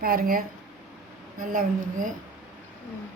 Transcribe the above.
பாருங்கள், நல்லா வந்துடுது.